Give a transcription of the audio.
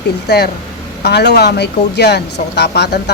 Filter. Pangalawa, may code yan. So, tapatan.